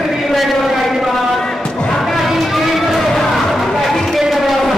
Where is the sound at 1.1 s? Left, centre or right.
Centre.